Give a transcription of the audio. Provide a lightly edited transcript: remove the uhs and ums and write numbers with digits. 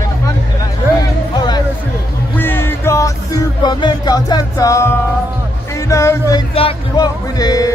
We got Super Mikel Arteta. He knows exactly what we need.